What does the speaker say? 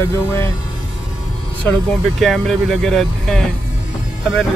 लगे हुए हैं, सड़कों पे कैमरे भी लगे रहते हैं। हमें।